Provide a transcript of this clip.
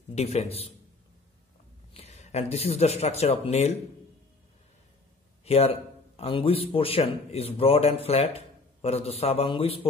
Defense. And this is the structure of nail. Here unguis portion is broad and flat, whereas the subunguis